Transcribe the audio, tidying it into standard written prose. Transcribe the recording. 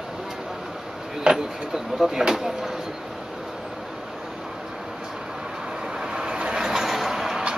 얘들 이거 했다 못하게.